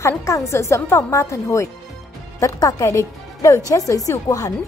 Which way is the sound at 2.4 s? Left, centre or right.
Left.